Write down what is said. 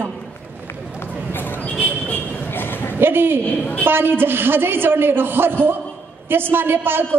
यदि पानी जहाजै चढ्ने रहर हो, त्यसमा नेपालको।